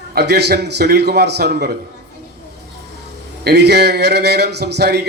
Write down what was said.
അധ്യക്ഷൻ സുനിൽകുമാർ സാറും പറഞ്ഞു. എനിക്ക് ഏറെ നേരം സംസാരിക്കാൻ.